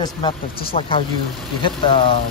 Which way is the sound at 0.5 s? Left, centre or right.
Left.